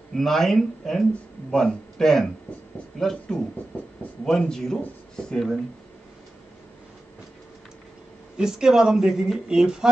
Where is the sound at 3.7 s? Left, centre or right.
Centre.